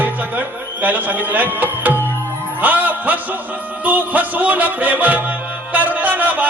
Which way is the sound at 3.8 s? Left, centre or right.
Right.